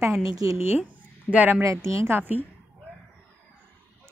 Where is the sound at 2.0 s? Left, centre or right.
Right.